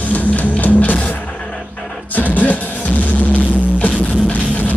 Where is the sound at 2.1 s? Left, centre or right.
Left.